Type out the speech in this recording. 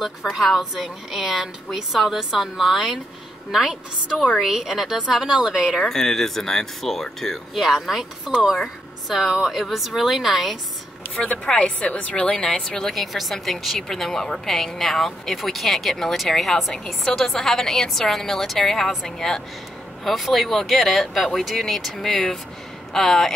Look for housing, and we saw this online, 9th story, and it does have an elevator. And it is the 9th floor too. Yeah, 9th floor. So it was really nice. For the price, it was really nice. We're looking for something cheaper than what we're paying now if we can't get military housing. He still doesn't have an answer on the military housing yet. Hopefully we'll get it, but we do need to move.